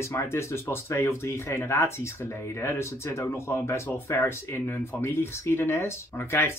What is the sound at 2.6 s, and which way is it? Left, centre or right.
Speech, left.